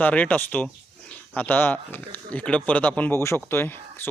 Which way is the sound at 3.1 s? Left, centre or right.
Left.